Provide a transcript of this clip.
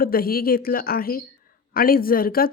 दही घेतलं आहे आणि जर का